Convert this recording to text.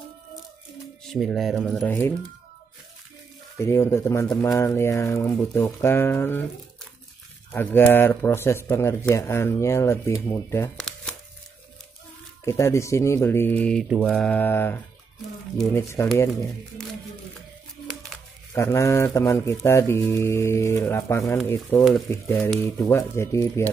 Bismillahirrahmanirrahim. Jadi untuk teman-teman yang membutuhkan agar proses pengerjaannya lebih mudah, kita di sini beli 2 unit sekalian ya, karena teman kita di lapangan itu lebih dari 2, jadi biar